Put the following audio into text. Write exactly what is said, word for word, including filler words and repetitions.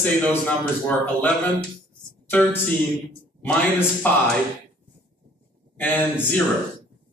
Say those numbers were eleven, thirteen, minus pi, and zero.